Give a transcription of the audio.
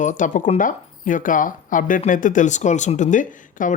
తప్పకుండా ఈ యొక్క అప్డేట్ని అయితే తెలుసుకోవాల్సి ఉంటుంది. కాబట్టి.